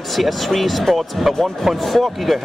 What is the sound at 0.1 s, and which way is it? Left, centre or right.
Speech, centre.